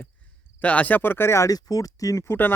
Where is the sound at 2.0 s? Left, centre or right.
Left.